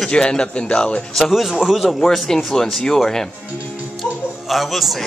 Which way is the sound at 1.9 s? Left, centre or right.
Centre.